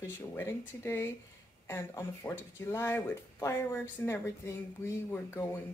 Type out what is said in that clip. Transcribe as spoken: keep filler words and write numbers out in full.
Official wedding today, and on the fourth of July with fireworks and everything, we were going.